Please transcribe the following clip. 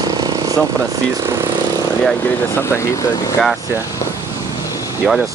São Francisco, ali a igreja Santa Rita de Cássia. E olha